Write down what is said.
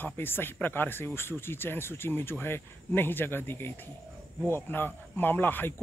वहाँ पे सही प्रकार से उस सूची, चयन सूची में जो है नहीं जगह दी गई थी। वो अपना मामला हाई।